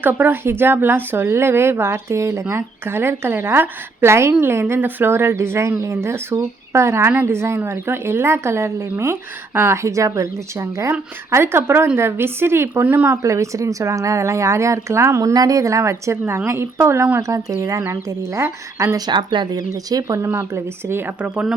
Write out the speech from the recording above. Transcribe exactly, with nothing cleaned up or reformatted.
அதுக்கப்புறம் ஹிஜாப்லாம் சொல்லவே வார்த்தையே இல்லைங்க. கலர் கலராக ப்ளைன்லேருந்து இந்த ஃப்ளோரல் டிசைன்லேருந்து சூப்பரான டிசைன் வரைக்கும் எல்லா கலர்லேயுமே ஹிஜாப் இருந்துச்சு அங்கே. அதுக்கப்புறம் இந்த விசிறி, பொண்ணு மாப்பிள்ளை விசிறின்னு சொல்லுவாங்களே, அதெல்லாம் யார் யாருக்கெல்லாம் முன்னாடியே இதெல்லாம் வச்சுருந்தாங்க. இப்போ உள்ளவங்களுக்கெல்லாம் தெரியுதா என்னன்னு தெரியல. அந்த ஷாப்பில் அது இருந்துச்சு, பொண்ணு மாப்பிள்ளை விசிறி. அப்புறம் பொண்ணு.